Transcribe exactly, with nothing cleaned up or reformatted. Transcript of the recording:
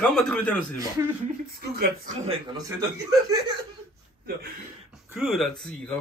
頑張ってくれてるんですよ、今。つくかつかないかの瀬戸際で。クーラー次頑